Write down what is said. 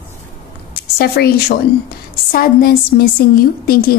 Separation, sadness, missing you, thinking.